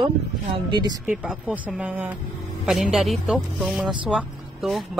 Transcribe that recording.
Nagdi-display pa ako sa mga paninda dito. Itong mga swak to.